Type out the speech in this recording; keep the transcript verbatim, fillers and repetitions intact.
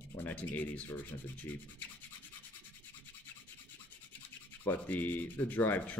or nineteen eighties version of the Jeep. But the, the drivetrain.